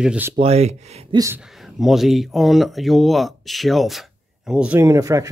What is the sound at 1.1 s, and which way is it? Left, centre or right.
Speech, centre.